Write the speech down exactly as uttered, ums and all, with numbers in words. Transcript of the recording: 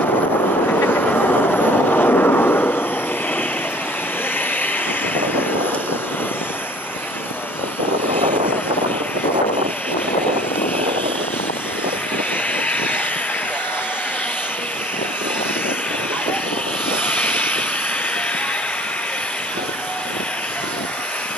(no speech)